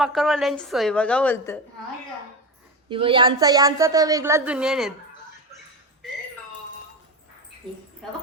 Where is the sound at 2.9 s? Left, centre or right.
Centre.